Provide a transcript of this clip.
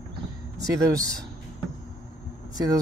See those